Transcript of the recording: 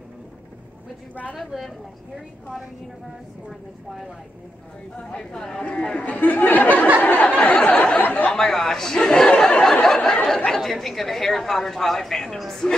Would you rather live in the Harry Potter universe or in the Twilight universe? Oh my gosh. I didn't think of the Harry Potter and Twilight fandoms.